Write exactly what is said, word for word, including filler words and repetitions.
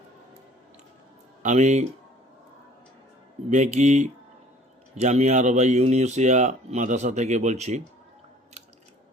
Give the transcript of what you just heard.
আমি বেকি জামিয়া আরবা ইউনুসিয়া মাদ্রাসা থেকে বলছি।